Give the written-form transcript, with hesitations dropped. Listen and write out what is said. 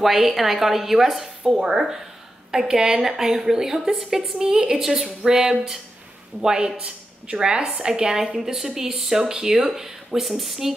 White, and I got a US 4. Again, I really hope this fits me. It's just ribbed white dress. Again, I think this would be so cute with some sneakers.